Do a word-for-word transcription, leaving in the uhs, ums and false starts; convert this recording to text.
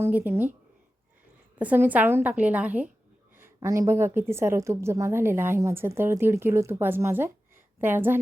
घेते मी. तसं मी चाळून टाकलेलं आहे आणि बघा किती सारं तूप जमा झालेलं आहे माझं. तर दीड किलो तूप आज माझं तयार झालं.